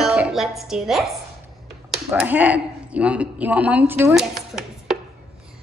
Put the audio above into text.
So let's do this. Go ahead. You want mommy to do it? Yes, please.